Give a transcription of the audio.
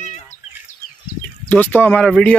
दोस्तों, हमारा वीडियो।